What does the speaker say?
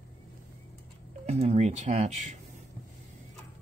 And then reattach.